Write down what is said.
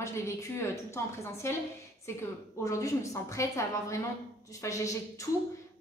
Moi, je l'ai vécu tout le temps en présentiel. C'est qu'aujourd'hui, je me sens prête à avoir vraiment... Enfin, j'ai tout.